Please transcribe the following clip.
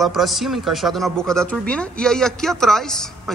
Lá para cima, encaixado na boca da turbina. E aí aqui atrás,